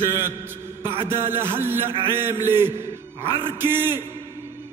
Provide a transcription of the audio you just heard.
بعدها لهلأ عاملة عركة.